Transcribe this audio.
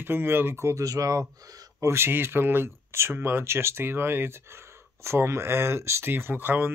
Been really good as well. Obviously, he's been linked to Manchester United from Steve McClaren.